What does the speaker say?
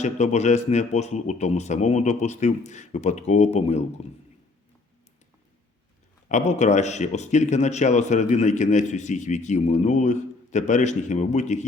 Начебто божественний апостол у тому самому допустив випадкову помилку. Або краще, оскільки начало, середина і кінець усіх віків минулих, теперішніх і майбутніх.